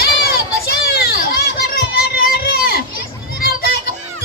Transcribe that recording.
ಬರ್ರಿ, ಹೇಳ್ರಿ, ಹೇಳ್ರಿ.